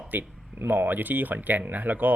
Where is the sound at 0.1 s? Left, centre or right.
Right.